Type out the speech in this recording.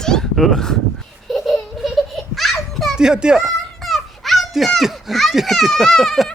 뛰어, 뛰어. 뛰어, 뛰어, 뛰어, 뛰어.